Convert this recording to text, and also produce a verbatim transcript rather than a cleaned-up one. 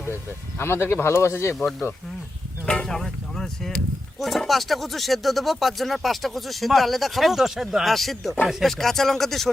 বেশ বেশ, আমাদেরকে ভালোবাসে যে বড্ড। আমরা আমরা সে কচু পাঁচটা কচু সেদ্ধ দেবো, পাঁচজনের পাঁচটা কচু সেদ্ধ আলাদা খাবো। সেদ্ধ, সেদ্ধ, হ্যাঁ সিদ্ধ। বেশ, কাঁচা লঙ্কা দিয়ে।